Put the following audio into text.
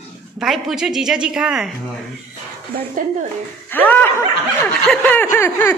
भाई पूछो जीजा जी कहाँ है? बर्तन धो रहे। हाँ।